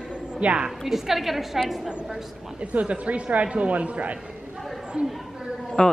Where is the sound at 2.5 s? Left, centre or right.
Right.